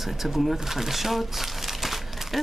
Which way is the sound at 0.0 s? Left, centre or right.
Centre.